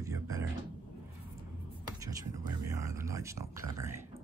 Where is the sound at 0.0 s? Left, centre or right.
Centre.